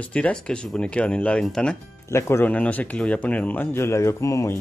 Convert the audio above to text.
Tiras que se supone que van en la ventana. La corona no sé qué le voy a poner más, yo la veo como muy